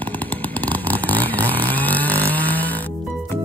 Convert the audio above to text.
(no speech)